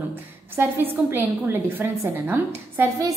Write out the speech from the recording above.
சர்ஃபேஸ்க்கும் பிளேனுக்கும் உள்ள டிஃபரன்ஸ் என்னன்னா, சர்ஃபேஸ்.